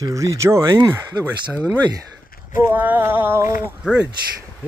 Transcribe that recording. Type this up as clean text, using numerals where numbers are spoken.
To rejoin the West Highland Way. Wow! Bridge.